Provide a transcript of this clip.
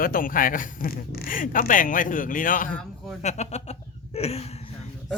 ต้มไข่ เขาแบ่งไว้ถืกอีหลีเนาะ สามคน